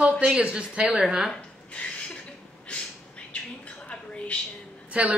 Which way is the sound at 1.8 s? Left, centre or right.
Left.